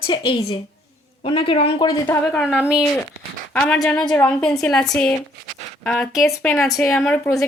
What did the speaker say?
এই যে ওনাকে রং করে দিতে হবে, কারণ আমার জানো যে রং পেন্সিল আছে, কেস পেন আছে, আমার প্রজেক্ট।